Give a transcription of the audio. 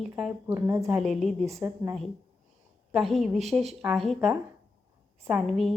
काय पूर्ण झालेली दिसत नाही. काही विशेष आहे का? सानवी.